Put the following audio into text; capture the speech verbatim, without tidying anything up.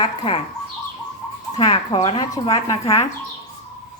ค่ะ ค่ะขอราชวัตรนะคะ